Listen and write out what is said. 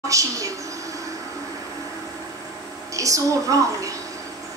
Watching you. It's all wrong.